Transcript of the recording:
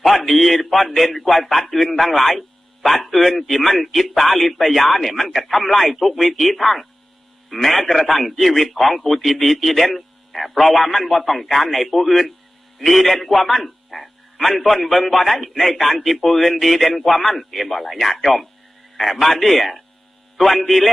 พอดีพอเด่นกว่าสัตว์อื่นทั้งหลาย สัตว์อื่นที่มันอิจฉาริษยาเนี่ยมันก็ทำลายทุกวิถีทาง แม้กระทั่งชีวิตของผู้ที่ดีที่เด่นเพราะว่ามันบ่ต้องการให้ผู้อื่น ดีเด่นกว่ามัน มันทนเบิ่งบ่ได้ในการที่ผู้อื่นดีเด่นกว่ามันเห็นบ่ล่ะญาติโยม บาดนี้ ส่วนที่